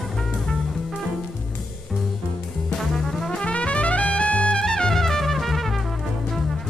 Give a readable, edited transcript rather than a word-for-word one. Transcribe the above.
(no speech)